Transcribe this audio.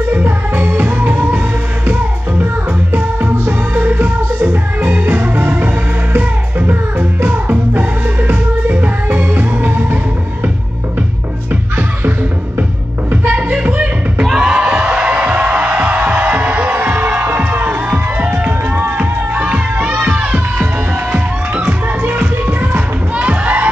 Détail. Des mains d'argent, de victoire, je suis. Des mains d'enfer, je ne fais pas dans le détail. Faites du bruit!